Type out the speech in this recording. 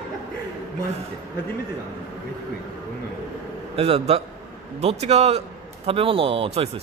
マジで。初めてだな、飯食い。こんなの。え、じゃあどっちが食べ物をチョイス。